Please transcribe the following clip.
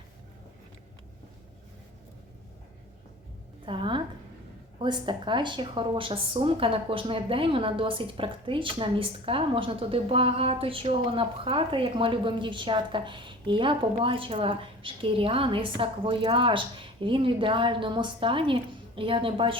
Так. Ось така ще хороша сумка на кожний день, вона досить практична, містка, можна туди багато чого напхати, як ми любимо, дівчатка. І я побачила шкіряний саквояж, він в ідеальному стані, я не бачу.